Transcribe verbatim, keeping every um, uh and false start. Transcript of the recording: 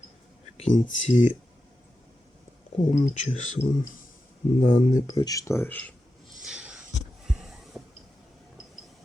В кінці ком чи сум, да, не прочитаєш.